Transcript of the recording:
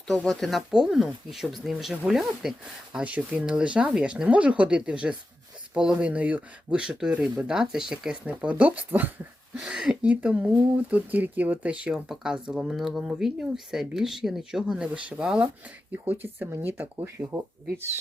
На повну, і щоб з ним вже гуляти, а щоб він не лежав, я ж не можу ходити вже з половиною вишитої риби, да? Це ж якесь неподобство. І тому тут тільки те, що я вам показувала в минулому відео, все, більше я нічого не вишивала, і хочеться мені також його відшити.